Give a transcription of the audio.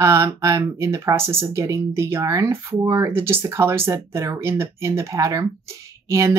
I'm in the process of getting the yarn for just the colors that are in the pattern. And